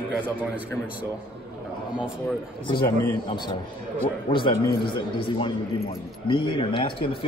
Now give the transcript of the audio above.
Guys off the line of scrimmage, so I'm all for it. What does that mean? I'm sorry. What does that mean? Does he want you to be more mean or nasty in the field?